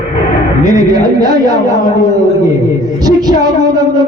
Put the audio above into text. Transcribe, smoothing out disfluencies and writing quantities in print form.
ನಿನಗೆ ಅನ್ಯಾಯ ಮಾಡುವವರಿಗೆ ಶಿಕ್ಷೆ ಆಗುವುದನ್ನು.